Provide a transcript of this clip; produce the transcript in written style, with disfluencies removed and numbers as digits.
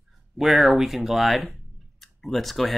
Where we can glide. Let's go ahead.